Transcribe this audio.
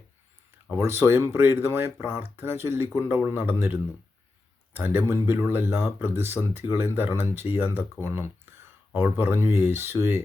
അവൾ സ്വയം പ്രേരിതമായ പ്രാർത്ഥന ചൊല്ലിക്കൊണ്ട് അവൾ നടന്നിരുന്നു. തന്റെ മുൻപിലുള്ള എല്ലാ പ്രതിസന്ധികളെയും തരണം ചെയ്യാൻ തക്കവണ്ണം അവൾ പറഞ്ഞു, യേശുവേ,